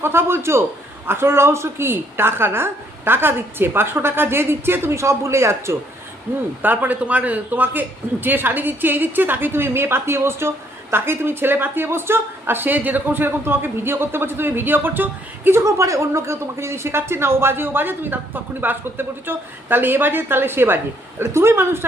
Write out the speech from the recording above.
কথা বলছো। আসল রহস্য কি? টাকা না? টাকা দিচ্ছে, 500 টাকা যে দিচ্ছে তুমি সব ভুলে যাচ্ছ। তারপরে তোমাকে যে শাড়ি দিচ্ছে, এই দিচ্ছে, তাকেই তুমি মেয়ে পাতিয়ে বসছো, তাকেই তুমি ছেলে পাতিয়ে বসছো। আর সে যেরকম সেরকম তোমাকে ভিডিও করতে বলছে, তুমি ভিডিও করছো। কিছুক্ষণ পরে অন্য কেউ তোমাকে যদি শেখাচ্ছে না ও বাজে ও বাজে, তুমি তখনই বাস করতে বসেছো, তাহলে এ বাজে, তাহলে সে বাজে, তাহলে তুমি মানুষটা।